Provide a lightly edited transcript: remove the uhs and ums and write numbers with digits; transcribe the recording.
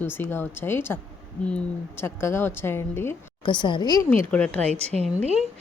జ్యూసీగా వచ్చాయి, చక్కగా వచ్చాయండి. ఒకసారి మీరు కూడా ట్రై చేయండి.